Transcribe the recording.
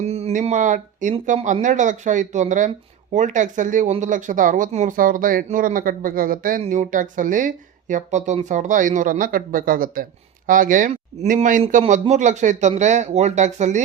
ನಿಮ್ಮ ಇನ್ಕಮ್ 12 ಲಕ್ಷ ಇತ್ತು ಅಂದರೆ ಓಲ್ಡ್ ಟ್ಯಾಕ್ಸಲ್ಲಿ 1,63,800ನ್ನು ಕಟ್ಟಬೇಕಾಗುತ್ತೆ. ನ್ಯೂ ಟ್ಯಾಕ್ಸಲ್ಲಿ 71,500ನ್ನು ಕಟ್ಟಬೇಕಾಗುತ್ತೆ. ಹಾಗೆ ನಿಮ್ಮ ಇನ್ಕಮ್ 13 ಲಕ್ಷ ಇತ್ತಂದರೆ ಓಲ್ಡ್ ಟ್ಯಾಕ್ಸಲ್ಲಿ.